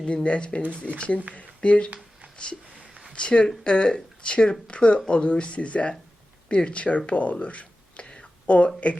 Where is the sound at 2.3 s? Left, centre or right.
Left.